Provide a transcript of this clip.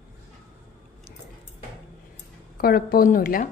കുഴപ്പമൊന്നുമില്ല.